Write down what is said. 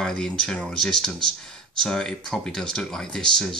the internal resistance. So it probably does look like this is.